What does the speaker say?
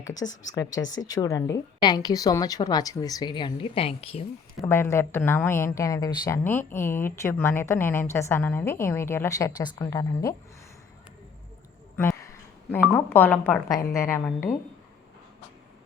Subscribe చేసి చూడండి. Thank you so much for watching this video అండి. Thank you. బయలుదేరుతున్నాము ఏంటి అనేది విషయాన్ని ఈ యూట్యూబ్ మనీతో నేనేం చేశాను అనేది ఈ వీడియోలో షేర్ చేసుకుంటానండి. మేము పోలంపాడు బయలుదేరామండి.